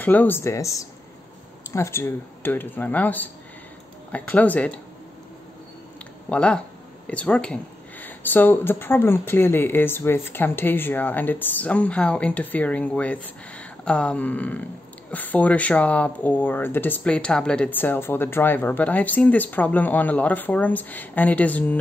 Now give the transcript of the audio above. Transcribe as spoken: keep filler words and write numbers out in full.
Close this. I have to do it with my mouse. I close it. Voila, it's working. So the problem clearly is with Camtasia, and it's somehow interfering with um, Photoshop or the display tablet itself or the driver. But I've seen this problem on a lot of forums, and it is